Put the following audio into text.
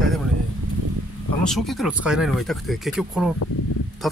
いやでもね、あの焼却炉使えないのが痛くて、結局この